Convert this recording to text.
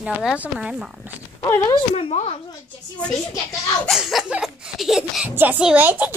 No, those are my mom's. Oh, I thought those were my mom's. I'm like, Jesse, where did you get that out? Jesse, where'd you